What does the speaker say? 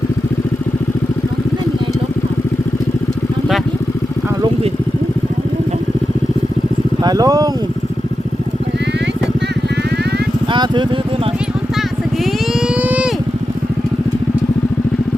นั่นไงรถค่ะ ไป เอาลงสิ ไปลง ถือหน่อย เอ๊ะ ออนตะสกี